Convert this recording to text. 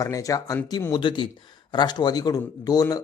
भरण्याच्या अंतिम मुदतीत राष्ट्रवादीकडून दोन.